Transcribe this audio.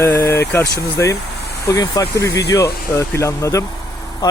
Karşınızdayım. Bugün farklı bir video planladım.